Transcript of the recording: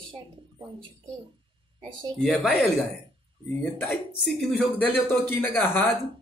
Checkpoint aqui. Achei que... E vai ele, galera. E ele tá seguindo o jogo dele e eu tô aqui ainda agarrado.